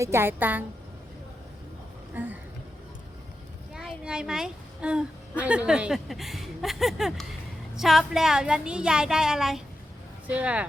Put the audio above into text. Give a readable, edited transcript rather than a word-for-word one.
ไปจ่ายตังค์ อ่ะ ยายเหนื่อยไหมเออ ไม่เหนื่อย ช็อปแล้ววันนี้ยายได้อะไร เสื้อ